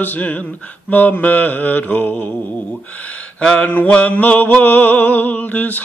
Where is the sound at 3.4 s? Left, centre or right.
Centre.